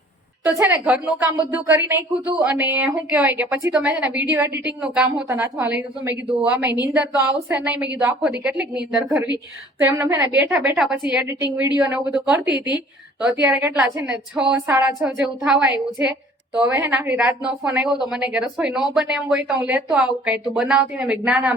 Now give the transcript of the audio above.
તો છે ને ઘરનું કામ બધું કરી નાખ્યું હતું અને શું કહેવાય કે પછી તો મેં છે ને વિડીયો એડિટિંગનું કામ હોતા હાથમાં લઈ લીધું. મેં કીધું આમે નીંદર તો આવશે નહીં, મેં કીધું આખો દી કેટલીક નીંદર કરવી. તો એમને મેં ને બેઠા બેઠા પછી એડિટિંગ વિડીયો ને એવું બધું કરતી હતી. તો અત્યારે કેટલા છે ને 6, 6:30 જેવું થવા આવ્યું છે. તો હવે હે ને આખી રાતનો ફોન આવ્યો તો મને કે રસોઈ ન બને એમ હોય તો હું લેતો આવું, કઈ તું બનાવતી ને. મેં ના ના.